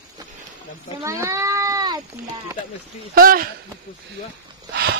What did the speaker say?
Semangat. Kita mesti istirahat di pos 2.